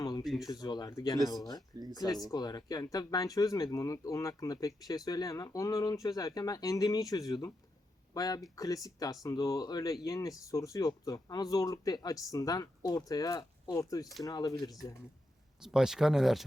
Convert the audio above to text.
Mal'ınkini çözüyorlardı genel Klasik olarak. Bilgisayar Klasik olarak. Yani tabii ben çözmedim onu. Onun hakkında pek bir şey söyleyemem. Onlar onu çözerken ben endemiyi çözüyordum. Bayağı bir klasikti aslında o. Öyle yeni nesil sorusu yoktu. Ama zorluk açısından orta üstüne alabiliriz yani. Başka neler?